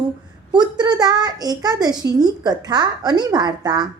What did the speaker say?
પુત્રદા એકાદશીની કથા અને વાર્તા.